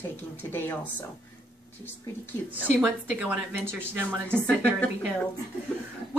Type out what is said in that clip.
Taking today also. She's pretty cute though. She wants to go on an adventure. She doesn't want to just sit here and be held.